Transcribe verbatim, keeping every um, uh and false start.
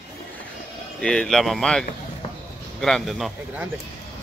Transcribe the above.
Y la mamá es grande, ¿no? Es grande.